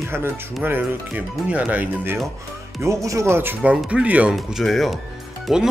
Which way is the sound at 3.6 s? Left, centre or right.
Centre.